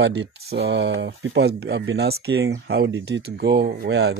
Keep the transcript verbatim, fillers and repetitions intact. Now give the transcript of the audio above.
It uh, people have been asking how did it go, where are